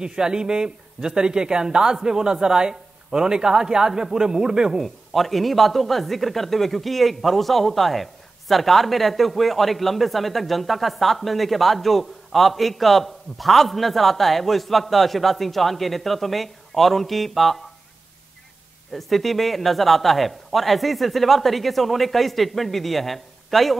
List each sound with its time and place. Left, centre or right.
0.0 s speech: centre
4.8 s a man's voice: centre
18.9 s a man's voice: centre